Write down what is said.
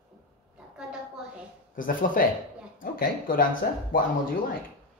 Because they're fluffy. Because they're fluffy? Yeah. Okay, good answer. What animal do you like?